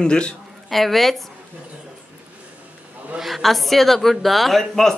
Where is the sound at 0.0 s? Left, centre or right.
Centre.